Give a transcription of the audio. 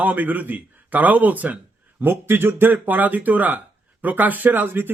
আওয়ামী বিরোধী, তারাও বলছেন মুক্তিযুদ্ধের পরাজিতরা প্রকাশ্যে রাজনীতি।